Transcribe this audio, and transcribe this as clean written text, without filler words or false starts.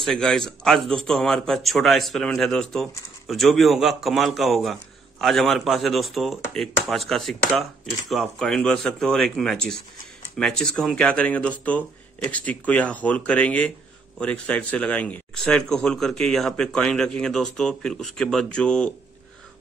Guys, आज दोस्तों हमारे पास छोटा एक्सपेरिमेंट है दोस्तों, और जो भी होगा कमाल का होगा। आज हमारे पास है दोस्तों एक 5 का सिक्का, जिसको आप कॉइन बोल सकते हो, और एक मैचिस। मैचिस को हम क्या करेंगे दोस्तों, एक स्टिक को यहाँ होल करेंगे और एक साइड से लगाएंगे। एक साइड को होल करके यहाँ पे कॉइन रखेंगे दोस्तों। फिर उसके बाद जो